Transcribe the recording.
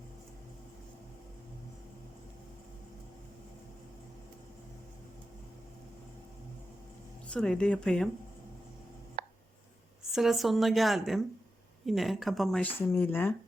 Sırayı da yapayım. Sıra sonuna geldim. Yine kapama işlemiyle.